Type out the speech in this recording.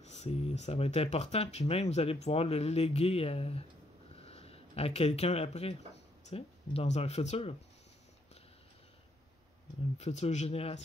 Ça va être important, puis même vous allez pouvoir le léguer à quelqu'un après, dans un futur. Une future génération.